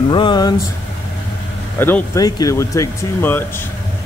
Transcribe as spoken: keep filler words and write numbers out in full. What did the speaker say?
Runs. I don't think it would take too much.